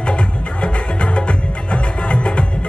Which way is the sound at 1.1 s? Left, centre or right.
Left.